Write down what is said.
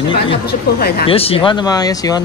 反正它不是破坏它。有喜欢的吗？有喜欢的。